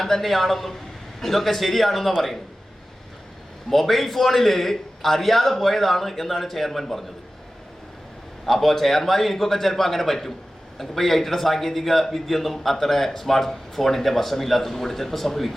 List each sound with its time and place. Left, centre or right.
0.0 s a man's voice: centre
3.7 s a man's voice: centre
8.4 s a man's voice: centre